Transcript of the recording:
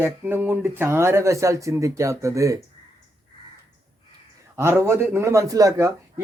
ലഗ്നം കൊണ്ട് ചാരവശാൽ ചിന്തിക്കാത്തത്? 60 നിങ്ങൾ മനസ്സിലാക്കുക.